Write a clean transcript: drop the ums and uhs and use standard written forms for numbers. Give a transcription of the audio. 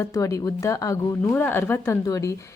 ಅಡಿ ಉದ್ದ ಹಾಗೂ 161 ಅಡಿ.